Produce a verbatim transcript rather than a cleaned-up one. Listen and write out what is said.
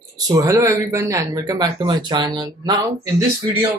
So hello everyone and welcome back to my channel. Now in this video